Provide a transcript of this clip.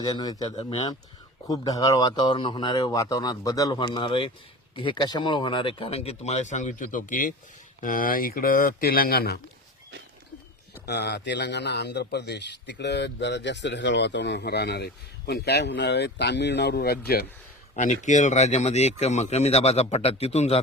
जानेवारीच्या दरम्यान खूप ढगाळ वातावरण होणार आहे, वातावरणात बदल होणार आहे. हे कशामुळे होणार आहे? कारण की तुम्हाला सांगू इच्छितो की इकडं तेलंगणा, आंध्र प्रदेश तिकडं जरा जास्त ढगाळ वातावरण राहणार आहे. पण काय होणार आहे, तामिळनाडू राज्य आणि केरळ राज्यामध्ये एक कमी दाबाचा पट्टा तिथून जात.